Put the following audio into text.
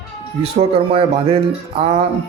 વિશ્વકર્માએ બાંધેલ આ.